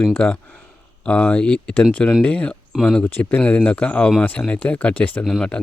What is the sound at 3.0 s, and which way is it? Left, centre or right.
Speech, left.